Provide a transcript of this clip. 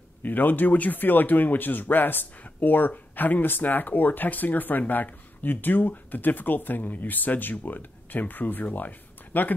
You don't do what you feel like doing, which is rest, or having the snack, or texting your friend back. You do the difficult thing you said you would to improve your life. Now,